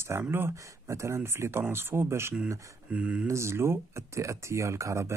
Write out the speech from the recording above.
نستعملوه مثلا في les transfos باش ننزلو التيار الكهربائي.